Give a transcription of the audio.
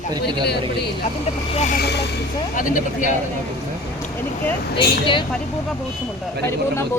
ഒരിക്കലും ഏർപ്പെടുകയില്ല. അതിന്റെ പ്രത്യാഘാതങ്ങളെക്കുറിച്ച് അതിന്റെ പ്രത്യാഘാതങ്ങളെക്കുറിച്ച് എനിക്ക് പരിപൂർണ്ണ ബോധമുണ്ട്. പരിപൂർണ്ണ.